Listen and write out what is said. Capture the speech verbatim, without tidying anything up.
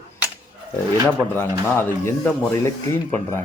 என்ன பண்ணுறாங்கன்னா, அதை எந்த முறையில் க்ளீன் பண்ணுறாங்க.